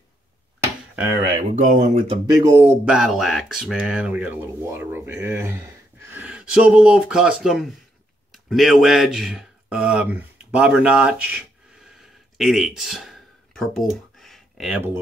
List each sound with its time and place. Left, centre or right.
1.5 s speech: right
2.8 s speech: centre
8.3 s a sound: centre